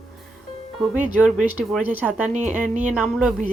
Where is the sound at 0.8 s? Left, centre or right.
Centre.